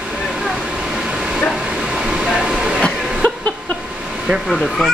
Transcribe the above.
Careful, they're.